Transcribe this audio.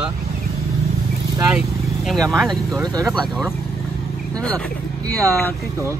Đây, em gà mái là cái cựa nó sẽ rất là chỗ đó, nó là cái cựa.